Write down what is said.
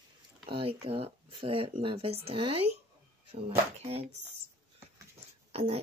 I got for Mother's Day for my kids, and they